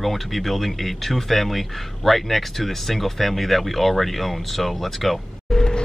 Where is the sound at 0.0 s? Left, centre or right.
Centre.